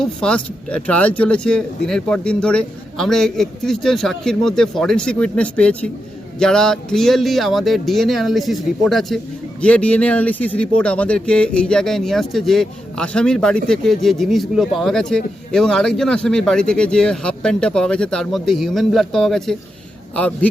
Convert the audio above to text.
খুব fast trial চলেছে দিনের পর দিন ধরে। আমরা 31 জন সাক্ষীর মধ্যে ফরেন্সিক উইটনেস পেয়েছি, যারা ক্লিয়ারলি আমাদের DNA analysis report আছে, যে DNA analysis report আমাদেরকে এই জায়গায় নিয়ে আসছে যে আসামির বাড়ি থেকে যে জিনিসগুলো পাওয়া গেছে এবং আরেকজন আসামির বাড়ি থেকে যে হাফ প্যান্টটা পাওয়া গেছে তার মধ্যে হিউম্যান ব্লাড পাওয়া গেছে।